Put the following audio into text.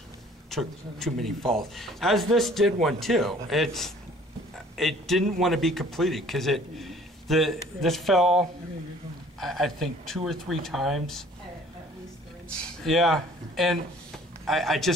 Took too many falls. As this did one too. It didn't want to be completed because this fell, I think, 2 or 3 times. At least 3. Yeah, and I just.